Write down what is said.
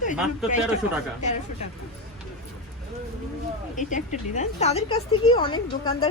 মাত্র 1300 টাকা। 1300 টাকা। এটা একটা ডিজাইন। তাদের কাছ থেকেই অনেক দোকানদার।